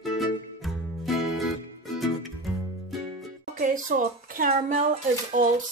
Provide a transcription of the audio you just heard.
Okay, so caramel is all